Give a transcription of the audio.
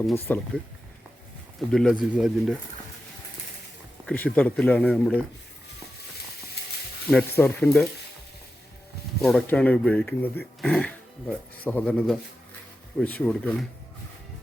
എന്ന സ്ഥലത്ത് അബ്ദുൽ അസീസ് ഹാജിന്റെ കൃഷിത്തടത്തിലാണ് നമ്മുടെ നെറ്റ് സർഫിന്റെ പ്രോഡക്റ്റാണ് ഉപയോഗിക്കുന്നത്. ഇവിടെ സഹോദരനത ഒഴിച്ചു കൊടുക്കുകയാണ്.